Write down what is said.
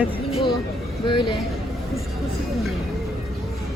Bu böyle.